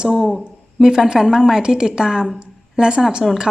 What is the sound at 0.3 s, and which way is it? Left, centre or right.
A woman's voice, centre.